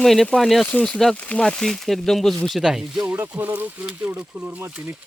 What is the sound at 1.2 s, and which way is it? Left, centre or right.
Speech, left.